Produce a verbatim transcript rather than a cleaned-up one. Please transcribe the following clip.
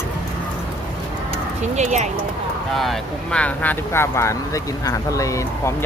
ชิ้นใหญ่ ๆ เลยค่ะ ใช่คุ้มมาก ห้าสิบเก้า บาท ได้กินอาหารทะเลพร้อม